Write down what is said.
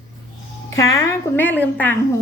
ค่ะ คุณแม่ลืมต่างหู